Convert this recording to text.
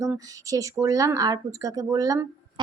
শেষ করলাম। আর পুচকাকে বললাম।